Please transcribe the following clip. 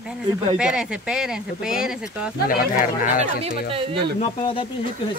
Espérense, espérense, espérense, todos. No le va a caer nada, siento yo. No, pero desde el principio.